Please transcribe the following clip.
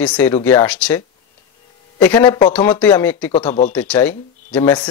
এই রোগী আসছে। এখানে প্রথমতই আমি একটি কথা বলতে চাই যে